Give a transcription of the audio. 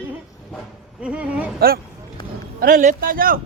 અરે અરે, લેતા જાઓ.